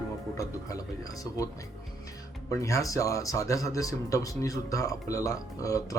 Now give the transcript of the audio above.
किंवा पोटात दुखायला पाहिजे, असं होत नाही. पण ह्या साध्या साध्या सिमटम्सनी सुद्धा आपल्याला त्रास.